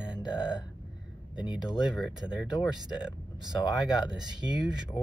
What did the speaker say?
And then you deliver it to their doorstep. So I got this huge